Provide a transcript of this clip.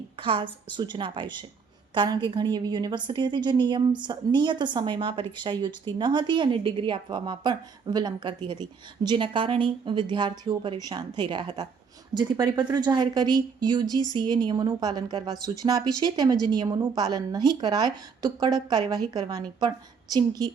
ખાસ સૂચના અપાઈ છે, કારણ કે ઘણી એવી યુનિવર્સિટી હતી જે નિયત સમયમાં પરીક્ષા યોજતી ન હતી અને ડિગ્રી આપવામાં પણ વિલંબ કરતી હતી, જેના કારણે વિદ્યાર્થીઓ પરેશાન થઈ રહ્યા હતા. જેથી પરિપત્ર જાહેર કરી યુજીસીએ નિયમોનું પાલન કરવા સૂચના આપી છે. તેમજ નિયમોનું પાલન નહીં કરાય તો કડક કાર્યવાહી કરવાની પણ ચીમકી.